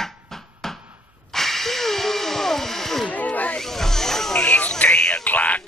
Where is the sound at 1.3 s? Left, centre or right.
Centre.